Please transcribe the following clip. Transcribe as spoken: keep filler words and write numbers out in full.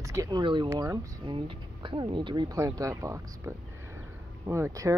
It's getting really warm, so I need to, kind of need to replant that box, but I want to care.